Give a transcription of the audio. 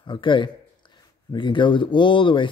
Okay, we can go all the way